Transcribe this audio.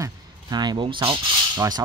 2 4 6. Rồi 6.